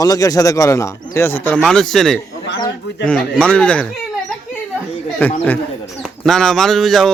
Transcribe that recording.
অন্য কেউ সাথে করে না, ঠিক আছে? তারা মানুষ চেনে। মানুষ বুঝা করে। না না, মানুষ বুঝা।